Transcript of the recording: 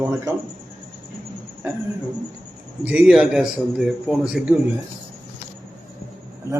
வணக்கம். ஜெய் ஆகாஷ் வந்து போன ஷெட்யூலில்.